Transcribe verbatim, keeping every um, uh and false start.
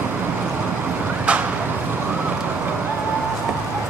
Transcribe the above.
(no speech)